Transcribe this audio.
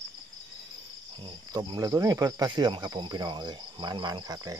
ต้มแล้วตัวนี้ปลาเสื่อมครับผมพี่น้องเอ้ย หมานๆ คักเลย